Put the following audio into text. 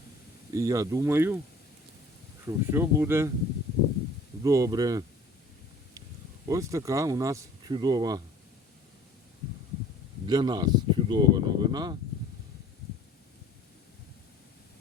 І я думаю, що все буде добре. Ось така у нас чудова, для нас чудова новина.